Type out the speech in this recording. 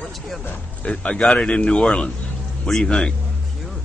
Where'd you get that? I got it in New Orleans. What do you think? Cute.